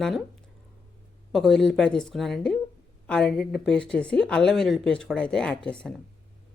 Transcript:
ఒక వెల్లుల్లిపాయ తీసుకున్నానండి. ఆ రెండింటిని పేస్ట్ చేసి అల్లం వెల్లుల్లి పేస్ట్ కూడా అయితే యాడ్ చేశాను.